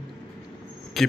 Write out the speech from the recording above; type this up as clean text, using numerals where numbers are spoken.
Ki.